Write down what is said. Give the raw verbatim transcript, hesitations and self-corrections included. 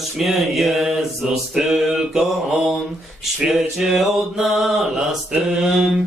Mnie Jezus, tylko On w świecie odnalazł tym.